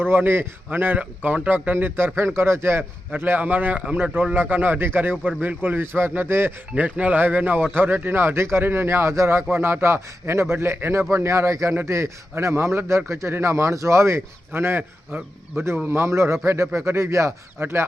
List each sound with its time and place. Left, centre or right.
0.0 s speech: right
3.8 s speech: centre; by 6.5 s right
6.7 s speech: right